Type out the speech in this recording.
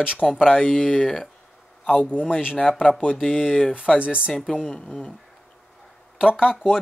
Pode comprar aí algumas, né, para poder fazer sempre um trocar a cor.